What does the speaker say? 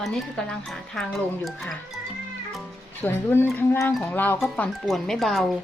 อนนี้คือกำลังหาทางลงอยู่ค่ะ ส่วนรุ่นข้างล่างของเราก็ปั่นป่วนไม่เบา